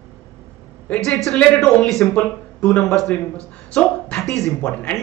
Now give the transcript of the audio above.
It's related to only simple 2 numbers, 3 numbers. So that is important.